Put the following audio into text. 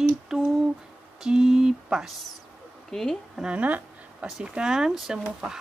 Itu kipas. Okey, anak-anak pastikan semua faham.